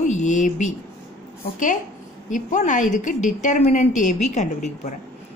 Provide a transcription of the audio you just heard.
AB. Okay, இப்போ நான் இதுக்கு டிட்டர்மினன்ட் ஏபி கண்டுபிடிக்க போகிறேன்.